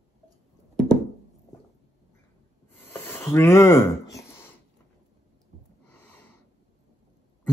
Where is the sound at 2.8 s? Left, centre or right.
Centre.